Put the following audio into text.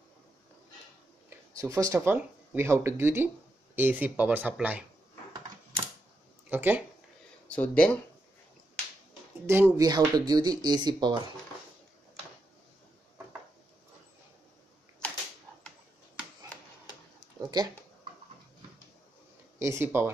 So first of all, we have to give the AC power supply. Okay, so then we have to give the AC power. Okay, AC power.